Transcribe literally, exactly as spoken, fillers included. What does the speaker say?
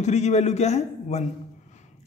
Three की value क्या है, वन।